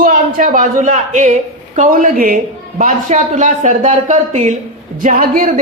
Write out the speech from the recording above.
तू आमच्या बाजूला ये, कौल घे, बादशाह तुला सरदार करतील, जहागीर.